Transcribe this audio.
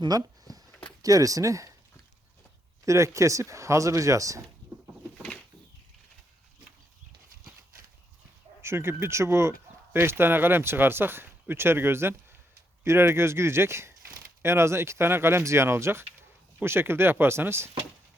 Bundan gerisini direkt kesip hazırlayacağız. Çünkü bir çubuğu 5 tane kalem çıkarsak üçer gözden birer göz gidecek. En azından 2 tane kalem ziyan olacak. Bu şekilde yaparsanız.